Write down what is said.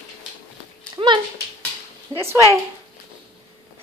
Come on. This way.